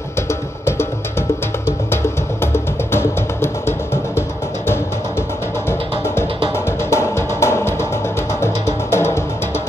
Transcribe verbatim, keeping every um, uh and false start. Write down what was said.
(no speech)